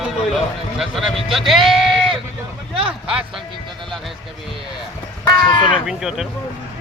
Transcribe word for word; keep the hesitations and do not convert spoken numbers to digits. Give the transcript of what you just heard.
છસો ને પંચોતેર, સાતસો ને પંચોતેર લાખ એસ કે બી. છસો ને પંચોતેર.